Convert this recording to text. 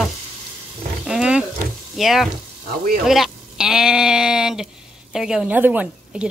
Yeah. I will. Look at that. And there we go, another one. I get